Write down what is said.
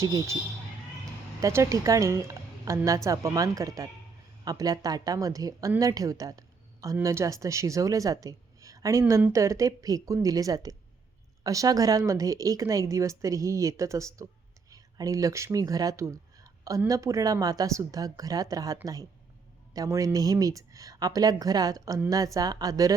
घ्यायची. त्याच्या ठिकाणी अन्नाचा अपमान करतात, आपल्या ताटामध्ये अन्न ठेवतात, अन्न जास्त शिजवले जाते आणि नंतर ते फेकून दिले जाते. अशा घरांमध्ये एक ना एक दिवस तरीही येतच असतो आणि लक्ष्मी घरातून, अन्नपूर्णा मातासुद्धा घरात राहत नाही. त्यामुळे नेहमीच आपल्या घरात अन्नाचा आदर.